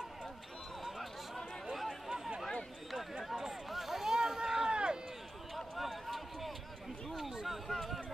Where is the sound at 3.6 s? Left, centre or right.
Centre.